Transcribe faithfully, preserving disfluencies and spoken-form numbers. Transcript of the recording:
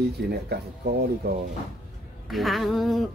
ជាអ្នកកសិករឬក៏ ខាង។